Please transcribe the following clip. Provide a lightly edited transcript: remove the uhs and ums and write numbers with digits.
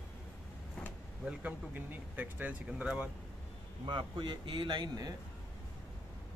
Welcome to Ginni textile Secunderabad. मैं आपको ये ए लाइन।